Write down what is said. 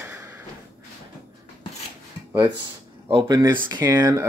Let's open this can